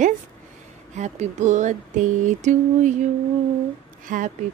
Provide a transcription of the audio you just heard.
Happy birthday to you. Happy.